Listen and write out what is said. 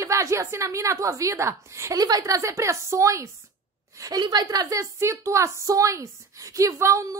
Ele vai agir assim na minha e na tua vida. Ele vai trazer pressões. Ele vai trazer situações que vão